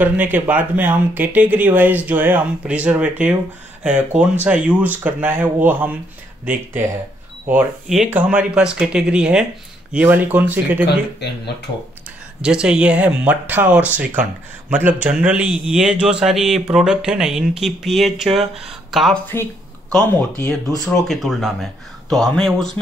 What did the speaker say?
करने के बाद में हम कैटेगरी वाइज जो है हम प्रिजर्वेटिव कौन सा यूज़ करना है वो हम देखते हैं। और एक हमारे पास कैटेगरी है, ये वाली कौन सी कैटेगरी? एंड मट्ठो। जैसे ये है मट्ठा और श्रीखंड। मतलब जनरली ये जो सारी प्रोडक्ट है ना, इनकी पीएच काफ़ी कम होती है दूसरों की तुलना में, तो हमें उसमें।